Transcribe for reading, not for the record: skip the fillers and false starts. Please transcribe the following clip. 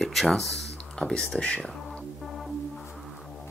Je čas, abyste šel.